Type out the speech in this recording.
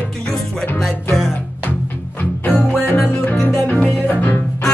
Making you sweat like that. Ooh, when I look in the mirror.